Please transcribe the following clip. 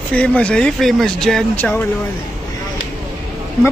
Famous है ये, famous Jain चावल वाले। मैं।